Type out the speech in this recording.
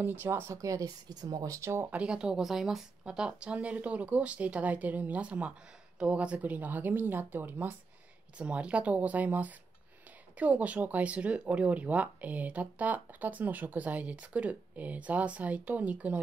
んにちは、さくやです。いつもご視聴ありがとうございます。また、チャンネル登録をしていただいている皆様、動画作りの励みになっております。いつもありがとうございます。今日ご紹介するお料理は、たった2つの食材で作る、ザーサイと肉の